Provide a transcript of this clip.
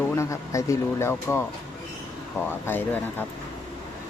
รู้นะครับ ใครที่รู้แล้วก็ ขออภัยด้วยนะครับ